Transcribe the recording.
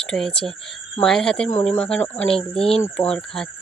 হয়েছে। মায়ের হাতের মুড়ি মাখানো অনেক দিন পর খাচ্ছি।